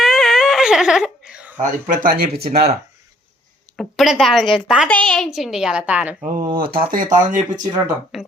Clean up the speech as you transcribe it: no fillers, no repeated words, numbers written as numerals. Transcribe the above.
అది ఇప్పుడే తాను చేపించిందారా? ఇప్పుడే తానం చేసి తాతయ్య చేయించిండు ఇవాళ తానం. ఓ, తాతయ్య తానం చేపించిండంట.